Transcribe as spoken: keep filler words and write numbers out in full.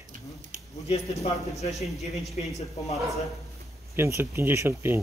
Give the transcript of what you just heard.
dwudziesty czwarty wrzesień, dziewięć pięćset po matce. pięćset pięćdziesiąt pięć.